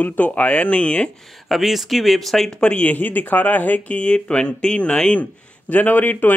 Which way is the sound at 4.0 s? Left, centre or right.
Left.